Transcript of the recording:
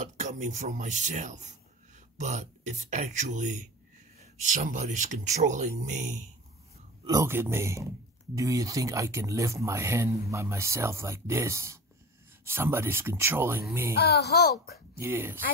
Coming from myself, but it's actually somebody's controlling me. Look at me. Do you think I can lift my hand by myself like this? Somebody's controlling me. Hulk. Yes.